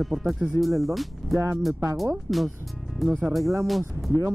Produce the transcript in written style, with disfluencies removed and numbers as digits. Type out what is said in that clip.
Se portó accesible el don. Ya me pagó, nos arreglamos, llegamos.